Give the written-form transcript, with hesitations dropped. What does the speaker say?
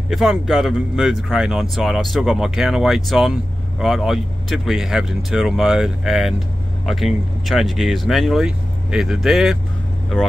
If I'm going to move the crane on site, I've still got my counterweights on, right? I typically have it in turtle mode, and I can change gears manually, either there, or I